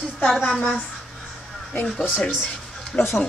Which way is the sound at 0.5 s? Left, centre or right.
Left.